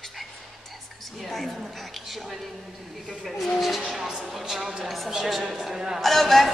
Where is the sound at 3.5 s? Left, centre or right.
Centre.